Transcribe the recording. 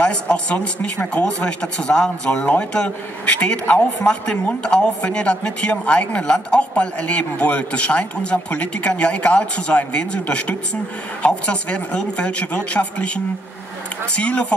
Weiß auch sonst nicht mehr groß, was ich dazu sagen soll. Leute, steht auf, macht den Mund auf, wenn ihr das nicht hier im eigenen Land auch bald erleben wollt. Das scheint unseren Politikern ja egal zu sein, wen sie unterstützen. Hauptsache, es werden irgendwelche wirtschaftlichen Ziele.